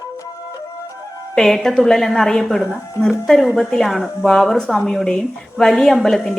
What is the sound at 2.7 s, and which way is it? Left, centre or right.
Speech, left.